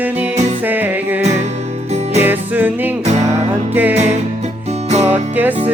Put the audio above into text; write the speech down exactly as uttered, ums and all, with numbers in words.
인생을 예수님과 함께 걷겠습니다.